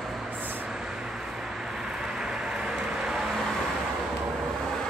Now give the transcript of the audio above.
(no speech)